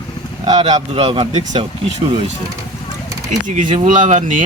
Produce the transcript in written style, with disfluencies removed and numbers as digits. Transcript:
আরে আব্দুর রহমান দেখছো কি শুরু হয়েছে, কিছু কিছু বুলাবার নিয়ে।